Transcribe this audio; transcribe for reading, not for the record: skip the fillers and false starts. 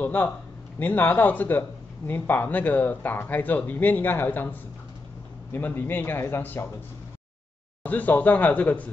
那您拿到这个，您把那个打开之后，里面应该还有一张纸，你们里面应该还有一张小的纸。老师手上还有这个纸。